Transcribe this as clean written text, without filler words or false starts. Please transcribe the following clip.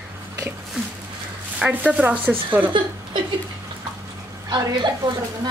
Okay, அடுத்த process போகிறோம். அவர் எப்படி போடுறதுன்னா.